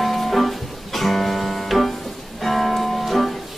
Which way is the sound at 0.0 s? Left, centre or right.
Centre.